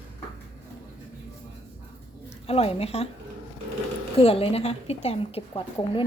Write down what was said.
อร่อยไหมคะ เกลือนเลยนะคะ พี่แตมเก็บกวาดกรงด้วย